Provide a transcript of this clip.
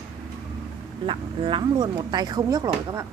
Nặng lắm luôn, một tay không nhấc nổi các bạn.